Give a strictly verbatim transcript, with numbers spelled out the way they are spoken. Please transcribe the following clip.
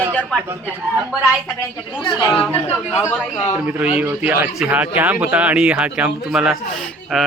त्याच्यावर पाठवून द्या. नंबर आहे सगळ्यांच्याकडे. तर मित्र, ही होती आजची, हा कॅम्प होता आणि हा कॅम्प तुम्हाला अ,